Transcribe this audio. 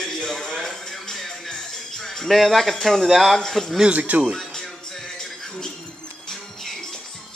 Man, I can turn it out. I can put the music to it.